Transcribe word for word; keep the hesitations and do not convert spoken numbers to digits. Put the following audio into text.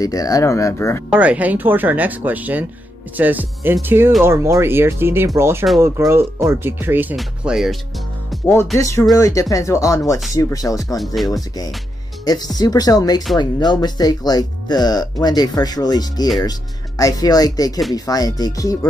They did. I don't remember. Alright, heading towards our next question. It says, in two or more years, do you think Brawl Stars will grow or decrease in players? Well, this really depends on what Supercell is going to do with the game. If Supercell makes like no mistake like the when they first released Gears, I feel like they could be fine if they keep